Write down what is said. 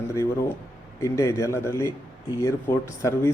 ಅಂದರೆ ಇವರು ಇಂಡಿಯಾ ಇದೆಯಲ್ಲ, ಅದರಲ್ಲಿ ಈ ಏರ್ಪೋರ್ಟ್ ಸರ್ವಿಸ್.